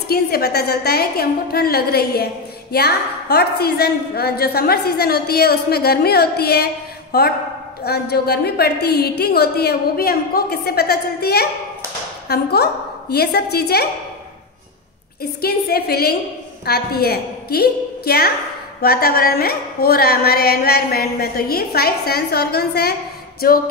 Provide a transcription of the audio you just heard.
Skin से पता चलता है कि हमको ठंड लग रही है। या हॉट सीजन, जो समर सीजन होती है उसमें गर्मी होती है, हॉट जो गर्मी पड़ती है, हीटिंग होती है, वो भी हमको किससे पता चलती है? हमको ये सब चीज़ें स्किन से फीलिंग आती है कि क्या वातावरण में हो रहा है हमारे एनवायरनमेंट में। तो ये 5 सेंस ऑर्गन्स हैं जो।